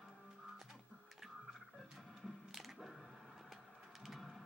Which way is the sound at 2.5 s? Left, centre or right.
Centre.